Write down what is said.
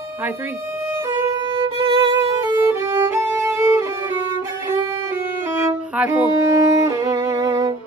High 3. High 4.